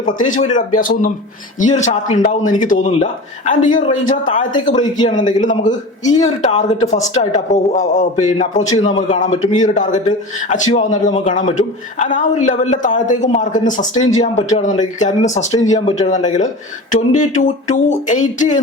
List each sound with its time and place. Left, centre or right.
0.3 s a man's voice: left
5.4 s a man's voice: left